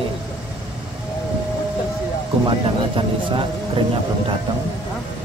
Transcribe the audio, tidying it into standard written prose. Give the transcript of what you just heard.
Kumandang azan Isya, kerennya belum datang.